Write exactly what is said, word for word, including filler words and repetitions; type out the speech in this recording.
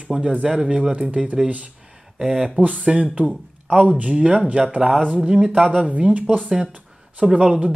A zero vírgula trinta e três por cento ao dia de atraso, limitado a vinte por cento sobre o valor do